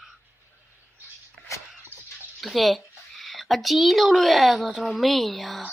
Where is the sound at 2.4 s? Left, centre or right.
Centre.